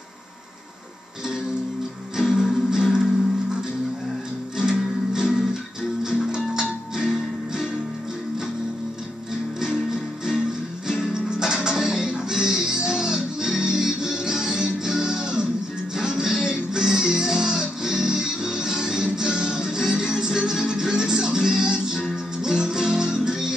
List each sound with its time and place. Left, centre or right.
2.1 s music: centre
4.6 s music: centre
9.6 s music: centre